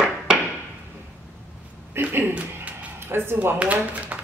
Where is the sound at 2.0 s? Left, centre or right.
Right.